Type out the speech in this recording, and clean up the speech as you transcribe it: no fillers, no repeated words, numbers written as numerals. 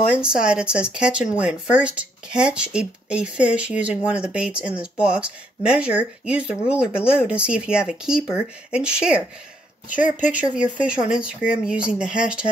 Inside it says catch and win. First, catch a fish using one of the baits in this box. Measure, use the ruler below to see if you have a keeper, and share. Share a picture of your fish on Instagram using the hashtag.